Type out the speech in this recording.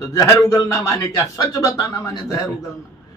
तो जहर उगलना माने क्या? सच बताना माने जहर उगलना।